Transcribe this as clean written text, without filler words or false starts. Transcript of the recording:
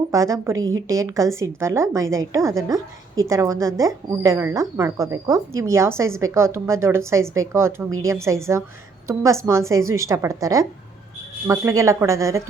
ಬಾದಾಮ್ ಪುರಿ ಹಿಟ್ಟು ಏನು ಕಲಸಿದ್ವಲ್ಲ ಮೈದಾ ಹಿಟ್ಟು, ಅದನ್ನು ಈ ಥರ ಒಂದೊಂದೇ ಉಂಡೆಗಳನ್ನ ಮಾಡ್ಕೋಬೇಕು. ನಿಮ್ಗೆ ಯಾವ ಸೈಜ್ ಬೇಕೋ, ತುಂಬ ದೊಡ್ಡ ಸೈಜ್ ಬೇಕೋ ಅಥವಾ ಮೀಡಿಯಮ್ ಸೈಜು, ತುಂಬ ಸ್ಮಾಲ್ ಸೈಜು ಇಷ್ಟಪಡ್ತಾರೆ. ಮಕ್ಕಳಿಗೆಲ್ಲ ಕೊಡೋದಾದರೆ.